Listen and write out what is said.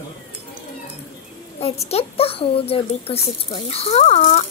Let's get the holder because it's really hot.